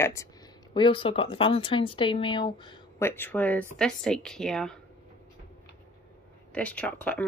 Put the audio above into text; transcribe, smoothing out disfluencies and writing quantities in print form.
Good. We also got the Valentine's Day meal, which was this steak here, this chocolate and